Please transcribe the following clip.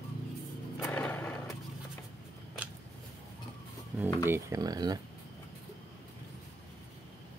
Hindi siya maano.